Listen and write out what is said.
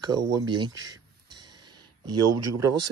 O ambiente. E eu digo pra vocês.